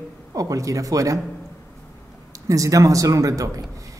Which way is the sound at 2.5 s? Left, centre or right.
Right.